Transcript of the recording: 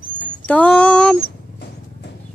Tom.